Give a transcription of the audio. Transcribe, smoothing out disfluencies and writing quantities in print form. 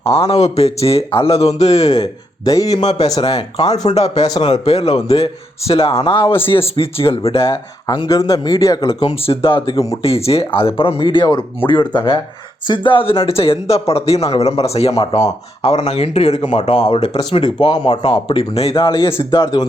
ஆணவ பேச்சு அல்லது வந்து தைரியமாக பேசுகிறேன், கான்ஃபிடண்ட்டாக பேசுகிறங்கிற பேரில் வந்து சில அனாவசிய ஸ்பீச்சுகள் விட அங்கிருந்த மீடியாக்களுக்கும் சித்தார்த்துக்கும் முட்டிக்கிச்சு. அதுக்கப்புறம் மீடியா ஒரு முடிவெடுத்தாங்க, சித்தார்த் நடித்த எந்த படத்தையும் நாங்கள் விளம்பரம் செய்ய மாட்டோம், அவரை நாங்கள் இன்டர்வியூ எடுக்க மாட்டோம், அவருடைய ப்ரெஸ் மீட்டுக்கு போக மாட்டோம் அப்படி இப்படின்னு. இதனாலேயே சித்தார்த்து வந்து